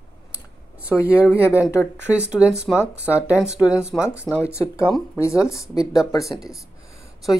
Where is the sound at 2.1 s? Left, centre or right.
Centre.